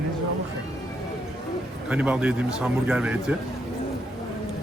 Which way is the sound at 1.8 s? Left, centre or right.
Centre.